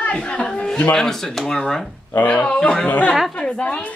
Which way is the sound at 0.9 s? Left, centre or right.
Centre.